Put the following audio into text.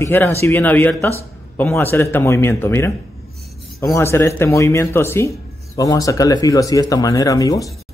Tijeras así bien abiertas, vamos a hacer este movimiento, miren. Vamos a hacer este movimiento así. Vamos a sacarle filo así de esta manera, amigos.